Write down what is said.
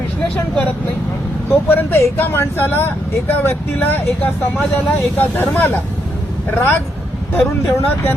विश्लेषण करत नाही, तोपर्यंत एका माणसाला, एका व्यक्तीला, एका समाजाला, एका धर्माला राग धरून ठेवणं, त्यांना.